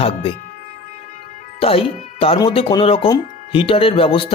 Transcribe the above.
থাকবে, তাই তার মধ্যে কোনো রকম হিটারের ব্যবস্থা।